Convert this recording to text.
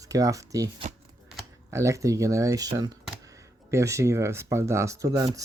Scrafty, Electric Generation, pierwszy reverse Paldean Student.